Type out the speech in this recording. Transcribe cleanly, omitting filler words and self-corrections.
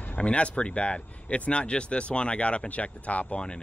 I mean, that's pretty bad. It's not just this one. I got up and checked the top one, and